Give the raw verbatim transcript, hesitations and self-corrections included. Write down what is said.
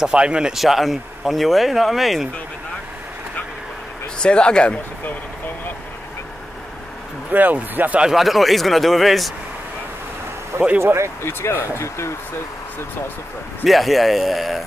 A five minute chat and on your way, you know what I mean? Say that again. Well, you have to, I don't know what he's going to do with his. What you, what? Are you together? Do you do the same, same sort of stuff then? Yeah, yeah, yeah, yeah.